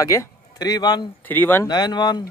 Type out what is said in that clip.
आगे 31 31 91।